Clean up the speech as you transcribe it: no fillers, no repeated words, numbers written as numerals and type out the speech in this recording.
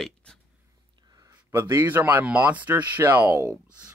But these are my monster shelves.